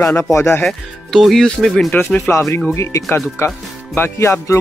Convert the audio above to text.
पुराना पौधा है तो ही उसमें विंटर्स में फ्लावरिंग होगी इक्का दुक्का। बाकी आप लोग।